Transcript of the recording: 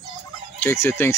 O que que você tem que